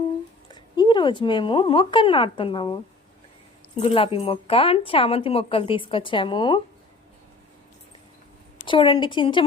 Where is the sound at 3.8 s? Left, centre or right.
Centre.